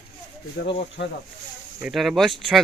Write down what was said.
এটারও বয়স 6 দাঁত। এটার বয়স 6।